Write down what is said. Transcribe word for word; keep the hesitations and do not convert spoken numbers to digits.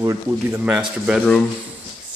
Would, would be the master bedroom.